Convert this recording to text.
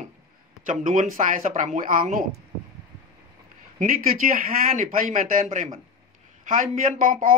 ចំនួន46អង្គនោះ។ នេះគឺជាហានិភ័យមែនទែនប្រិមត្ត ហើយមានបងប្អូន។